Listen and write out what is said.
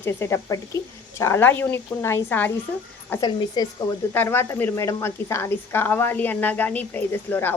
వచ్చేసేటప్పటికి చాలా యూనిక్ ఉన్నాయి శారీస్, అసలు మిస్ చేసుకోవద్దు. తర్వాత మీరు మేడం మాకు ఈ శారీస్ కావాలి అన్నా కానీ ప్రైజెస్లో రావు.